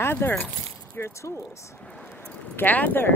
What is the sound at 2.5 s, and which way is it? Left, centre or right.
Speech, left.